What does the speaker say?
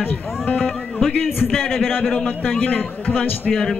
Bugün sizlerle beraber olmaktan yine kıvanç duyarım.